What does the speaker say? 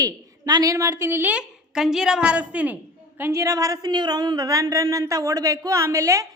ನಾನೇನು ಮಾಡ್ತೀನಿ ಇಲ್ಲಿ? ಕಂಜೀರ ಬಾರಿಸ್ತೀನಿ. ಕಂಜೀರ ಬಾರಿಸ್ತೀನಿ, ನೀವು round run run ಅಂತ ಓಡಬೇಕು. ಆಮೇಲೆ.